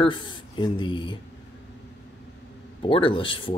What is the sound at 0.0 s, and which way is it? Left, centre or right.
Speech, centre.